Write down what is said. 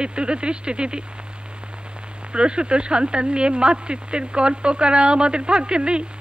দূরদৃষ্টি দিদি, প্রসূত সন্তান নিয়ে মাতৃত্বের গল্প করা আমাদের ভাগ্যে নেই।